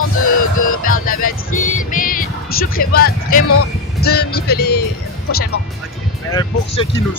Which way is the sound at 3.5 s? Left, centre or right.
Left.